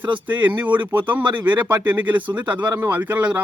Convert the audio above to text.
వస్తే ఎన్ని ఓడిపోతాం, మరి వేరే పార్టీ ఎన్ని గెలుస్తుంది, తద్వారా మేము అధికారంలోకి.